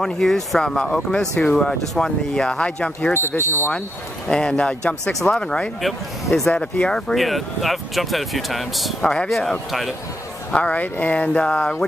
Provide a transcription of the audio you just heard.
Hughes from Okemos, who just won the high jump here at Division I and jumped 6'11", right? Yep. Is that a PR for you? Yeah, I've jumped that a few times. Oh, have you? So tied it. All right, and what